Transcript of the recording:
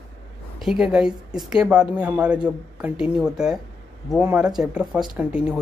ठीक है गाइज, इसके बाद में हमारा जो कंटिन्यू होता है वो हमारा chapter first continue.